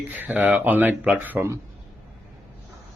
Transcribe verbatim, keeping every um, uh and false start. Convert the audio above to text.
Online platform.